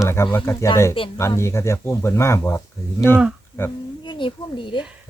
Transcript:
แหละครับว่าคาเทียได้ฝันดีคาเทียพุ่มเพิ่นมาบอกคือมี เนาะ ครับ อยู่นี่ภูมิดีเด้